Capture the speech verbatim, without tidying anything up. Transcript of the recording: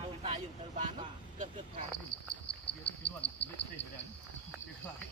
ដូនតាយើងធ្វើបានគាត់គិតថា វាជំនួនលេខទេវាវាខ្លាច។